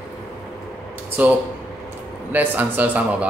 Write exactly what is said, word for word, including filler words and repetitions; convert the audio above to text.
So let's answer some of the